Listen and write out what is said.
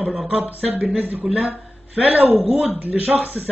بالألقاب، سب الناس دي كلها، فلا وجود لشخص.